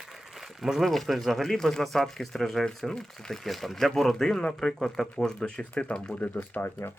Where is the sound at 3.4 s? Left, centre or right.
Centre; by 6.0 s left.